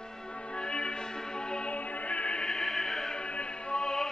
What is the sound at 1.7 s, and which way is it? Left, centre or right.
Music, left.